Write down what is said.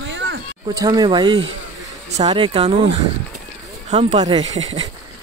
कुछ हमें भाई सारे कानून हम पर है।